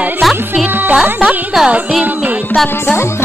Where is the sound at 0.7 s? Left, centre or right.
Right.